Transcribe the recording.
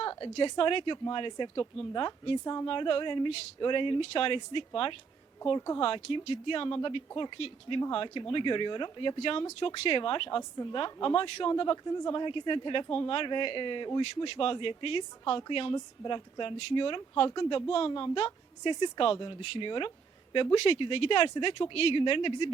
Cesaret yok maalesef toplumda. İnsanlarda öğrenilmiş çaresizlik var. Korku hakim. Ciddi anlamda bir korku iklimi hakim, onu görüyorum. Yapacağımız çok şey var aslında ama şu anda baktığınız zaman herkesin telefonlar ve uyuşmuş vaziyetteyiz. Halkı yalnız bıraktıklarını düşünüyorum. Halkın da bu anlamda sessiz kaldığını düşünüyorum. Ve bu şekilde giderse de çok iyi günlerin de bizi